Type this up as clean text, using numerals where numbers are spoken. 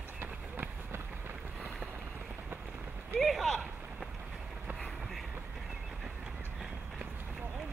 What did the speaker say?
Yeehaw!